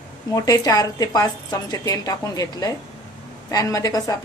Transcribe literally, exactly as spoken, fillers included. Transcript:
मोठे चार ते पाच चमचे तेल टाकून घेतलंय. पॅनमध्ये कसं.